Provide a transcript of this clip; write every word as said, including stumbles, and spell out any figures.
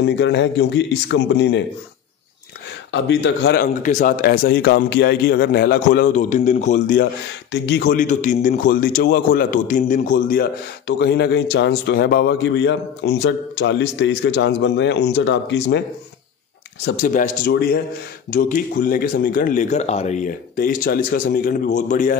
समीकरण है, क्योंकि इस कंपनी ने अभी तक हर अंक के साथ ऐसा ही काम किया है कि अगर नहला खोला तो दो तीन दिन खोल दिया, तिग्गी खोली तो तीन दिन खोल दी, चौवा खोला तो तीन दिन खोल दिया। तो कहीं ना कहीं चांस तो है बाबा की भैया उनसठ चालीस तेईस के चांस बन रहे हैं। उनसठ आपकी इसमें सबसे बेस्ट जोड़ी है जो कि खुलने के समीकरण लेकर आ रही है। तेईस चालीस का समीकरण भी बहुत बढ़िया है।